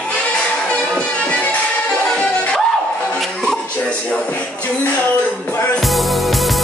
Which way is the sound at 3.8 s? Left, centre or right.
Centre.